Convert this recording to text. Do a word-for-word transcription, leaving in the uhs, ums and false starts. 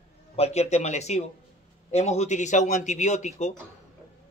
Cualquier tema lesivo. Hemos utilizado un antibiótico.